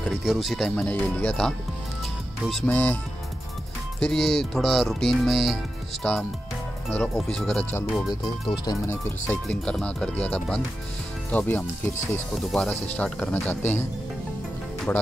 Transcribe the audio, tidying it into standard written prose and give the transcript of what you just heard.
करी थी और उसी टाइम मैंने ये लिया था। तो इसमें फिर ये थोड़ा रूटीन में मतलब ऑफिस वगैरह चालू हो गए थे, तो उस टाइम मैंने फिर साइकिलिंग करना कर दिया था बंद। तो अभी हम फिर से इसको दोबारा से स्टार्ट करना चाहते हैं। बड़ा।